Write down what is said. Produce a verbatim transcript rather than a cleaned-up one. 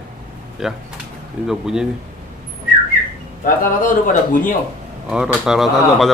Ya, ini udah bunyi nih. Rata-rata udah pada bunyi, Om. Oh, rata-rata udah pada.